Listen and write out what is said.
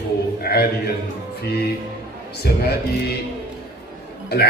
عاليا في سماء.